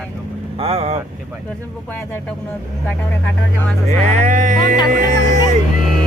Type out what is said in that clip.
हा हा. दर्शन 5000 टाकून तुम्ही काठावर काठावरच्या माणसं. ए!